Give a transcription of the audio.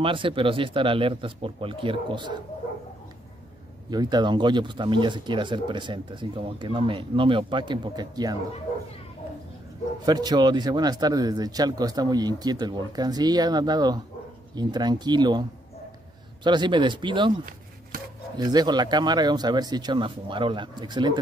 Alarmarse, pero sí estar alertas por cualquier cosa. Y ahorita Don Goyo pues también ya se quiere hacer presente, así como que no me opaquen porque aquí ando. Fercho dice, buenas tardes desde Chalco, está muy inquieto el volcán. Sí, han andado intranquilo. Pues ahora sí me despido. Les dejo la cámara y vamos a ver si echa una fumarola. Excelente.